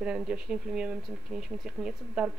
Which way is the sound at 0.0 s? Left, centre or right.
Centre.